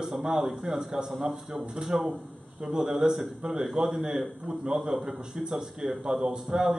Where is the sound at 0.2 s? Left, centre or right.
Centre.